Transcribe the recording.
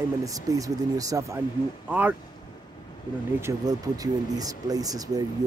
And a space within yourself, and you are, you know, nature will put you in these places where you